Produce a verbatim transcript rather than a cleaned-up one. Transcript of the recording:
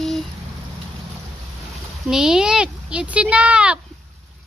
Nick, it's enough.